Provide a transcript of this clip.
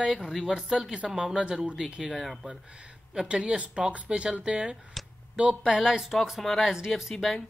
एक रिवर्सल की संभावना जरूर देखिएगा यहाँ पर। अब चलिए स्टॉक्स पे चलते हैं। तो पहला स्टॉक्स हमारा HDFC bank.